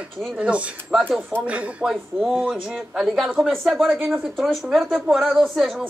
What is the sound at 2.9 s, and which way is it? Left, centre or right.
A woman's voice, centre.